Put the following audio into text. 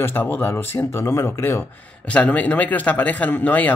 Esta boda, lo siento, no me lo creo. O sea, no me creo esta pareja, no hay.